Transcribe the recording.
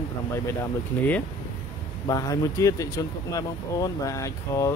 8 3ដើមដូចគ្នា។ បាទ ហើយមួយទៀត តិជនពុកម៉ែបងប្អូន បាទ អាច call។